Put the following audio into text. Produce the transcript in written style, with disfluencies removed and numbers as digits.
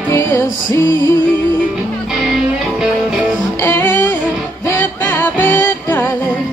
KFC. And bit by bit, darling.